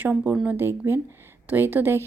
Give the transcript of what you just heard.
সম্পূর্ণ দেখবেন। তো এই তো দেখেন।